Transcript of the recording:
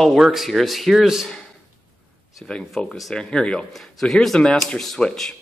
All works here is here's, see if I can focus there. Here we go. So here's the master switch.